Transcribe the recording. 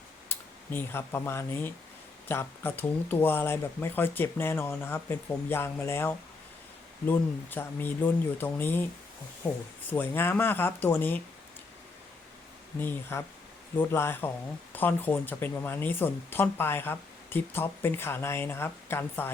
นี่ครับประมาณนี้ จับกระทุ้งตัวอะไรแบบไม่ค่อยเจ็บแน่นอนนะครับ เป็นโฟมยางมาแล้ว รุ่นจะมีรุ่นอยู่ตรงนี้ โอ้โห สวยงามมากครับตัวนี้ นี่ครับลวดลายของท่อนโคนจะเป็นประมาณนี้ส่วนท่อนปลายครับ tip top เป็นขาในนะครับกันสาย